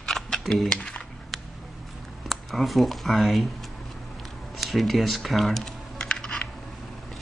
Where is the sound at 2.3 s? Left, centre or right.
Centre.